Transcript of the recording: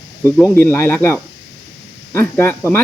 ฝึกลงดินหลายหลักแล้ว อ่ะก็ประมาณ